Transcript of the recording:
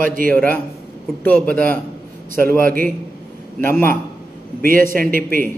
ಅಪ್ಪಾಜಿಯವರ ಹುಟ್ಟುಹಬ್ಬದ ಸಲುವಾಗಿ ನಮ್ಮ BSNDP.